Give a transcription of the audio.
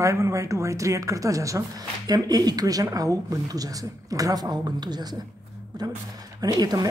Y1, Y2, Y3 add કરતા જશો એમ એ equation આવું બનતું જશે, ગ્રાફ આવો બનતો જશે, બરાબર? અને એ તમને.